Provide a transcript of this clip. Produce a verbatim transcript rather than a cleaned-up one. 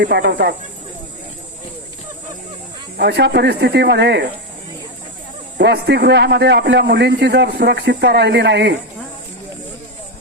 पाठवतात. अशा परिस्थितीमध्ये वसतिगृहामध्ये आपल्या मुलींची जर सुरक्षितता राहिली नाही.